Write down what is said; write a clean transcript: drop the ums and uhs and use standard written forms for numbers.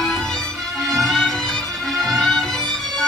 (no speech)